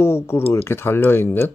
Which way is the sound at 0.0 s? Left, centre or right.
Left.